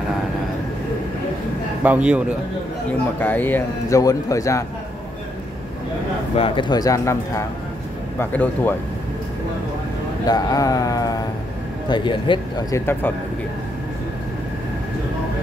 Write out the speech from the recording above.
Là bao nhiêu nữa, nhưng mà cái dấu ấn thời gian và cái thời gian năm tháng và cái độ tuổi đã thể hiện hết ở trên tác phẩm này quý vị.